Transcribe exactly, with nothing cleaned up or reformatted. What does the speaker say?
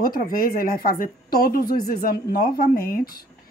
Outra vez, ele vai fazer todos os exames novamente.